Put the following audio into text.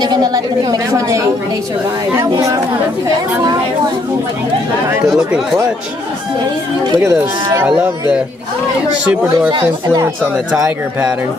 They're gonna let them make sure they survive. Good looking clutch. Look at those. I love the Superdwarf influence on the tiger pattern.